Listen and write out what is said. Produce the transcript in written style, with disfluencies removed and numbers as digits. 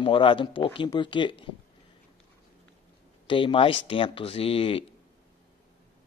Demorado um pouquinho porque tem mais tentos e.